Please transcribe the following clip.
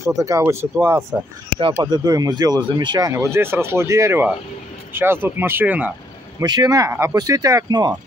Вот такая вот ситуация. Я подойду ему, сделаю замечание. Вот здесь росло дерево. Сейчас тут машина. Мужчина, опустите окно.